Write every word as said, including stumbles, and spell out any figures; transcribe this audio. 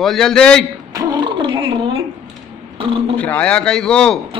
बोल जल्दी, फिर आया कहीं को।